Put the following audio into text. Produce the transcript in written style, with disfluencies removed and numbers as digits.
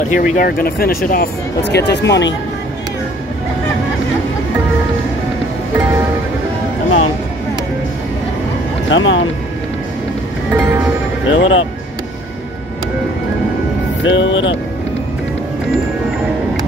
But here we are, gonna finish it off. Let's get this money. Come on. Come on. Fill it up. Fill it up.